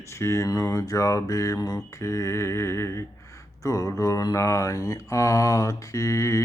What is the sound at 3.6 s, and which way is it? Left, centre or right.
Mantra, left.